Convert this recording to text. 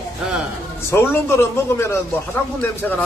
예. 서울놈들은 먹으면은 뭐 화장품 냄새가 나.